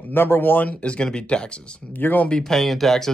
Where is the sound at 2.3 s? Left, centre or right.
Centre.